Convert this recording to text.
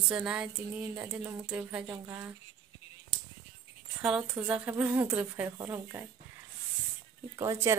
Nai tini dadi no muktwi phai tongkha. Salo thujak hai phano muktwi phai hor hwnkhe. Iko cherai.